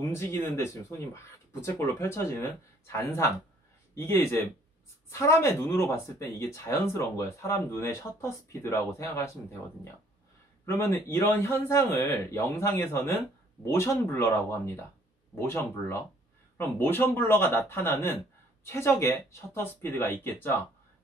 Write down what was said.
움직이는데 지금 손이 막 부채꼴로 펼쳐지는 잔상. 이게 이제 사람의 눈으로 봤을 땐 이게 자연스러운 거예요. 사람 눈의 셔터 스피드라고 생각하시면 되거든요. 그러면 이런 현상을 영상에서는 모션 블러라고 합니다. 모션 블러. 그럼 모션 블러가 나타나는 최적의 셔터 스피드가 있겠죠.